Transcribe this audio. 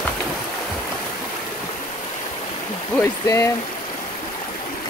Good boy, Sam.